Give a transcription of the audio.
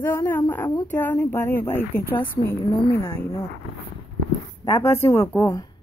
So no, I won't tell anybody, but you can trust me. You know me now, you know. That person will go.